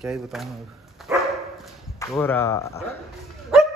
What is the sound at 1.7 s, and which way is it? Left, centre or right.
Speech, centre.